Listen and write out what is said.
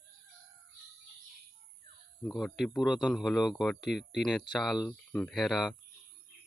ঘরটি পুরাতন হলেও ঘরটির টিনের চাল, ভেড়া।